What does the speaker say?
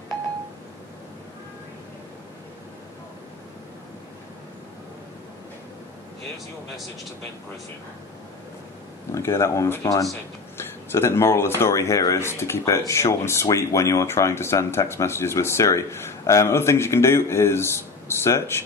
Here's your message to Ben Griffin. Okay, that one was fine. So I think the moral of the story here is to keep it short and sweet when you're trying to send text messages with Siri. Other things you can do is search.